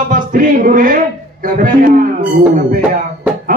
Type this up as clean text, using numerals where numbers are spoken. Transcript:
ಶ್ರೀ ಗುರುವೇ ಕೃಪೆಯಾಗು, ಕೃಪೆಯಾಗು.